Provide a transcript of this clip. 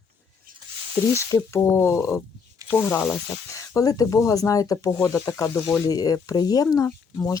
Трішки погралася. Хвалити Бога, знаєте, погода така доволі приємна, можна.